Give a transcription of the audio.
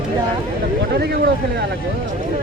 కొట్టడానికి కూడా వస్తలేదు వాళ్ళకు.